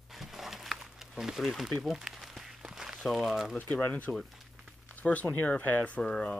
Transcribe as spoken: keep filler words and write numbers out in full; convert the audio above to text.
From three different people. So uh, let's get right into it. First one here I've had for uh,